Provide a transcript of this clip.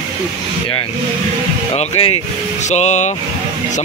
Yan. Okay. So, sa